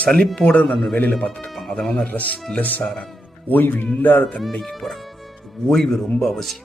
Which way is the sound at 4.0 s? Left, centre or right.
Left.